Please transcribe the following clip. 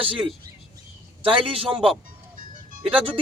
চাইলেই সম্ভব। এটা যদি।